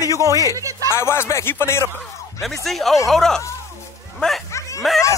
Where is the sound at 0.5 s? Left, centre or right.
Right.